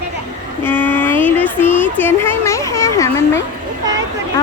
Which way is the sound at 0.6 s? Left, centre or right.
Centre.